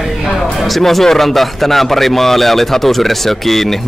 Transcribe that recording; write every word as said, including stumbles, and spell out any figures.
Simo Suoranta, tänään pari maalia, olit hatusyrjässä jo kiinni.